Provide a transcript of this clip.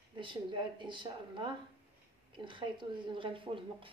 باش من بعد ان شاء الله كي نخيطو نزيدو نغلفو المقفول.